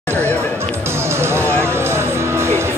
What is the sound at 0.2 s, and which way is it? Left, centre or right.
Chatter, left.